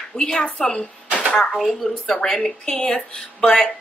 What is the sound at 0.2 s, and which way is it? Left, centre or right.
Speech, centre.